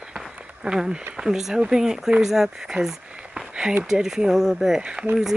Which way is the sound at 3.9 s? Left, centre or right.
Centre.